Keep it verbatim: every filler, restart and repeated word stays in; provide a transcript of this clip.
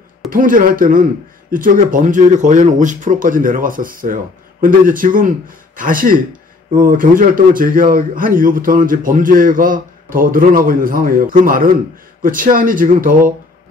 통제를 할 때는 이쪽에 범죄율이 거의 한 오십 퍼센트까지 내려갔었어요. 그런데 이제 지금 다시 어, 경제활동을 재개한 이후부터는 이제 범죄가 더 늘어나고 있는 상황이에요. 그 말은 그 치안이 지금 더